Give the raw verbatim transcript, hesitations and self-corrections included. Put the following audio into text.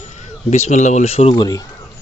বিসমিল্লাহ বলে শুরু করি।